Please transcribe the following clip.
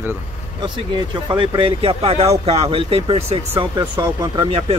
É o seguinte, eu falei pra ele que ia pagar o carro. Ele tem perseguição pessoal contra a minha pessoa.